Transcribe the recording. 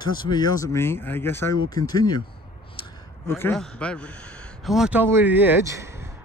Until somebody yells at me, I guess I will continue. Okay. Right, well, bye, everybody. I walked all the way to the edge.